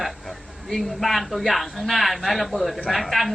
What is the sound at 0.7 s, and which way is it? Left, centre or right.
A man's voice, centre.